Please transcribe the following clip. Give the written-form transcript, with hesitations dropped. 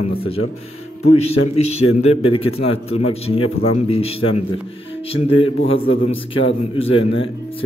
Anlatacağım. Bu işlem iş yerinde bereketini arttırmak için yapılan bir işlemdir. Şimdi bu hazırladığımız kağıdın üzerine